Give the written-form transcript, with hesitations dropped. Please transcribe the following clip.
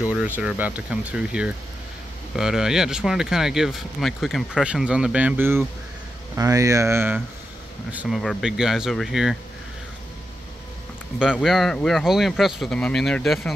Orders that are about to come through here. But yeah, just wanted to kind of give my quick impressions on the Bambu. There's some of our big guys over here. But we are wholly impressed with them. I mean, they're definitely